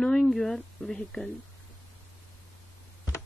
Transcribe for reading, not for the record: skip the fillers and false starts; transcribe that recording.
Knowing your vehicle.